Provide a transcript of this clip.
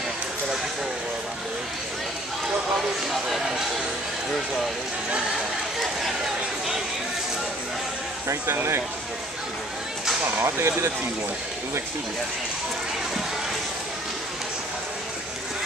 But like people were around their age, Crank that neck. I don't know. I think I did that to you once. It was like stupid.